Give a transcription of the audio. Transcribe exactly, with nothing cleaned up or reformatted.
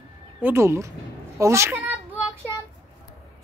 O da olur. Alış Zaten abi bu akşam.